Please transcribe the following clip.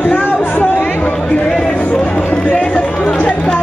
Aplauso. Que se escuche el